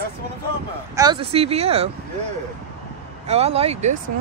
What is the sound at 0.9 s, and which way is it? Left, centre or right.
Speech, centre.